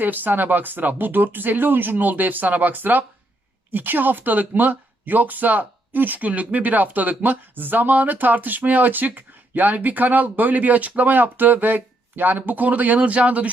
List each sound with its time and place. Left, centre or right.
0.0 s speech: right